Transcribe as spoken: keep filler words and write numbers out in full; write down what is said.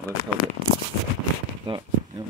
Let it. Tak, jo.